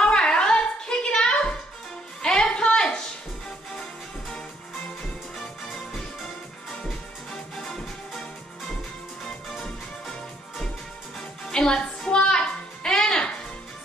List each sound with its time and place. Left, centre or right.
0.0 s a sound: left
2.2 s music: centre
5.4 s music: centre
7.5 s music: centre
11.1 s music: centre